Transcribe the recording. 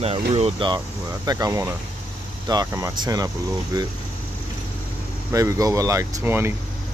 Not real dark, but I think I want to darken my tint up a little bit. Maybe go with like 20.